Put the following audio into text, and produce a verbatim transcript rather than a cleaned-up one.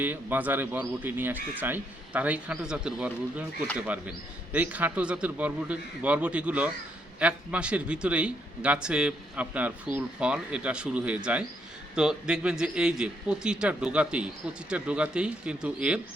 বাজারে বরবটি নিয়ে আসতে চাই, তারাই খাটো জাতের বরবটি করতে পারবেন। এই খাটো জাতের বরবটি বরবটিগুলো এক মাসের ভিতরেই গাছে আপনার ফুল ফল এটা শুরু হয়ে যায়। তো দেখবেন যে এই যে প্রতিটা ডোগাতেই প্রতিটা ডোগাতেই কিন্তু এর।